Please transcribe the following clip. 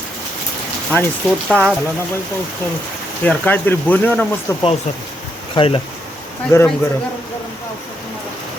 आणि स्वतः आला ना बाई पाऊस चालू. यार, काहीतरी बनव ना मस्त पावसात खायला गरम गरम. गरम गरम पावसात तुम्हाला.